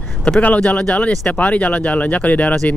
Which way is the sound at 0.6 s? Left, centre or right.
Left.